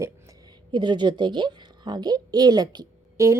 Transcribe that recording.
ಇದ್ರ ಜೊತೆಗೆ ಹಾಗೆ ಏಲಕ್ಕಿ.